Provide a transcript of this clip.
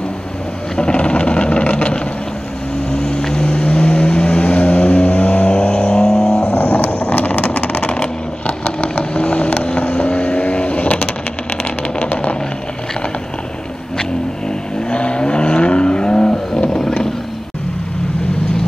(no speech)